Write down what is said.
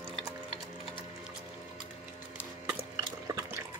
(no speech)